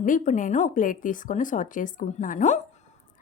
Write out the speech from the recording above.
ఇప్పుడు నేను ఒక ప్లేట్ తీసుకొని సర్వ్ చేసుకుంటున్నాను.